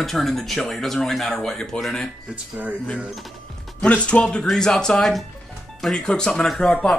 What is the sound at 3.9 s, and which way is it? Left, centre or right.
Speech, left.